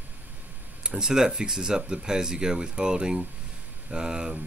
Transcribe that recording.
And so that fixes up the pay-as-you-go withholding.